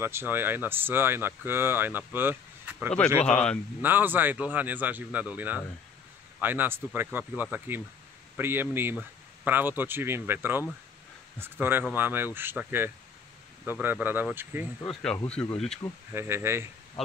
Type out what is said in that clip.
Začínali aj na S, aj na K, aj na P. Pretože je to naozaj dlhá nezáživná dolina. Aj nás tu prekvapila takým príjemným pravotočivým vetrom, z ktorého máme už také dobré bradavočky. Troška husiu kožičku. Hej, hej, hej.